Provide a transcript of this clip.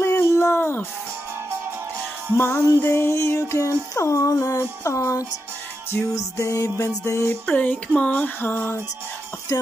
Love. Monday you can fall apart. Tuesday, Wednesday break my heart.